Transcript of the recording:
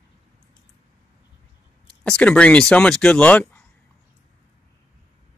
That's going to bring me so much good luck.